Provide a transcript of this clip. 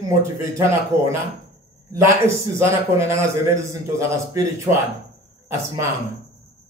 Motivateana khona la esisizana khona nangazelele izinto zaka spiritual asimanga.